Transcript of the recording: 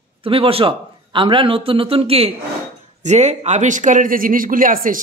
তুমি বসো। আমরা নতুন নতুন কি যে আবিষ্কারের যে জিনিসগুলি আছে।